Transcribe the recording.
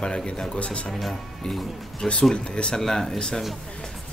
Para que la cosa salga y resulte. Esa es la, esa.